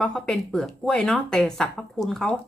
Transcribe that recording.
ราะเขาเป็นเปลือกกล้วยเนาะแต่สรรพคุณเขา